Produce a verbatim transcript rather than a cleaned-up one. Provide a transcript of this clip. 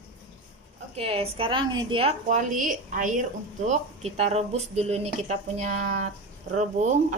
Oke, sekarang ini dia kuali air untuk kita rebus dulu nih kita punya rebung.